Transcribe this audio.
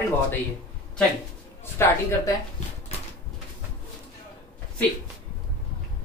बहुत है ये। चलिए स्टार्टिंग करते हैं। सी।